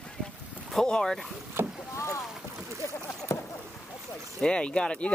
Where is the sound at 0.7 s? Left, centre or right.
Centre.